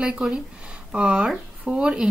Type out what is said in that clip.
করি, or 4।